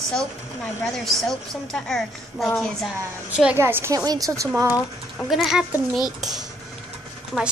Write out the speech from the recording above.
Soap, my brother's soap sometimes, or like his. So yeah, guys, can't wait until tomorrow. I'm gonna have to make my.